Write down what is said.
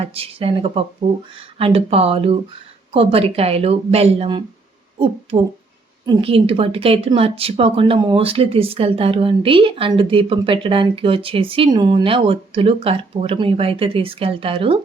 పచ్చి శనగపప్పు అండ్ పాలు, కొబ్బరికాయలు, బెల్లం, ఉప్పు, ఇంక ఇంటి మట్టుకైతే మర్చిపోకుండా మోస్ట్లీ తీసుకెళ్తారు అండి. అండ్ దీపం పెట్టడానికి వచ్చేసి నూనె, ఒత్తులు, కర్పూరం ఇవైతే తీసుకెళ్తారు.